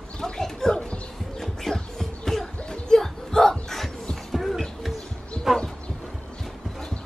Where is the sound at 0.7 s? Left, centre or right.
Left.